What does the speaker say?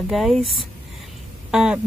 Guys.